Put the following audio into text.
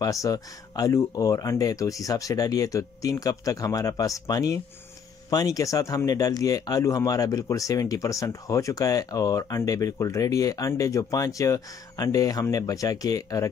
पास आलू और अंडे तो उस हिसाब से डालिए। तो 3 कप तक हमारा पास पानी है। पानी के साथ हमने डाल दिए। आलू हमारा बिल्कुल 70% हो चुका है और अंडे बिल्कुल रेडी है। अंडे जो 5 अंडे हमने बचा के रखे।